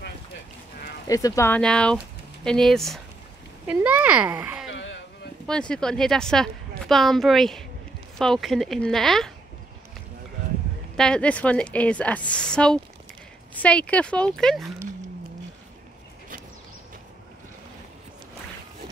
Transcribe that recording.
Is a barn owl and is in there. Once we've got in here, that's a Banbury Falcon in there. This one is a Saker Falcon.